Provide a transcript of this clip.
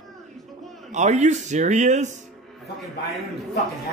Are you serious? Fucking Bayern, fucking.